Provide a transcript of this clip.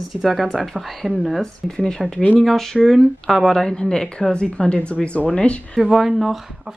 Das ist dieser ganz einfache Hemnes. Den finde ich halt weniger schön, aber da hinten in der Ecke sieht man den sowieso nicht. Wir wollen noch auf